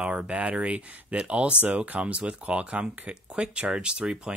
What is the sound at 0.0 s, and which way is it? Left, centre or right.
Speech, right.